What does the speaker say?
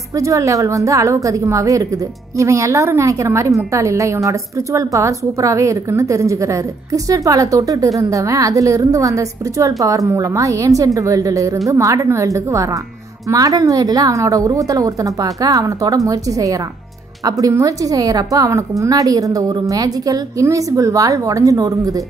Spiritual level வந்து அளவுக்கு அதிகமாகவே இருக்குது. இவன் எல்லாரும் நினைக்கிற மாதிரி முட்டாள் இல்லை, இவனோட ஸ்பிரிச்சுவல் பவர் சூப்பராகவே இருக்குன்னு தெரிஞ்சுக்கிறாரு. கிறிஸ்டல் பாலை தொட்டுட்டு இருந்தவன் அதுல இருந்து வந்த ஸ்பிரிச்சுவல் பவர் மூலமா ஏன்ஷியன்ட் வேர்ல்டுல இருந்து மாடர்ன் வேர்ல்டுக்கு வரான். மாடர்ன் வேர்ல்டுல அவனோட உருவத்தில் ஒருத்தனை பார்க்க அவனை தொட முயற்சி செய்யறான். அப்படி முயற்சி செய்யறப்ப அவனுக்கு முன்னாடி இருந்த ஒரு மேஜிக்கல் இன்விசிபிள் வால் உடஞ்சு நொறுங்குது.